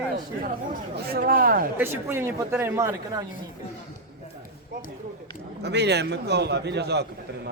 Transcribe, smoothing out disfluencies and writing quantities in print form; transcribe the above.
Салат. Я ще поняв, мені по mare, că n-am nimic. Dar bine, Микола, bine joacă pe.